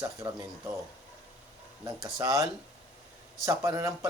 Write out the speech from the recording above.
Sakramento ng kasal, sa pananampalataya.